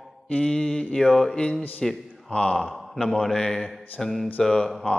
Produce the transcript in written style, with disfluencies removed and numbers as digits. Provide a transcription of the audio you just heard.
医药饮食，那么呢，创造。